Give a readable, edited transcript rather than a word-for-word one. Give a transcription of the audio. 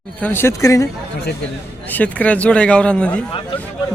मित्रांनो, शेतकरी ना? शेतकऱ्या जोड आहे गावरांमध्ये.